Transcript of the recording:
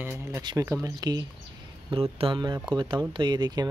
लक्ष्मी कमल की ग्रोथ तो मैं आपको बताऊं तो ये देखिए।